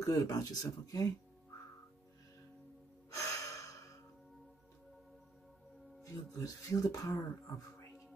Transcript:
Good about yourself, okay? Feel good. Feel the power of Reiki.